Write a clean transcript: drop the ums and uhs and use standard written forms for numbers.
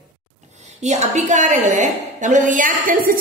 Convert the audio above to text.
ഈ അഭികാരങ്ങളെ നമ്മൾ റിയാക്ടൻസ്.